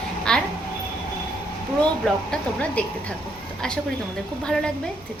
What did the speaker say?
আর পুরো ব্লগটা তোমরা দেখতে থাকো। তো আশা করি তোমাদের খুব ভালো লাগবে। তো।